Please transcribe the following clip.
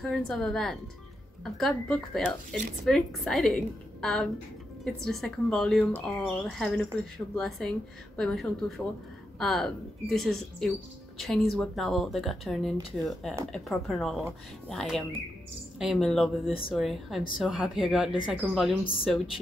Turns of event. I've got book mail and it's very exciting. It's the second volume of Heaven Official Blessing by Mengsheng Tushuo. This is a Chinese web novel that got turned into a proper novel. I am in love with this story. I'm so happy I got the second volume so cheap.